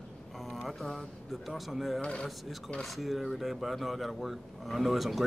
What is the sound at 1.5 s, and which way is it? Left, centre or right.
Speech, centre.